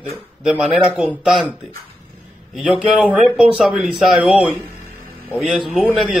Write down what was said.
De manera constante. Y yo quiero responsabilizar hoy, hoy es lunes.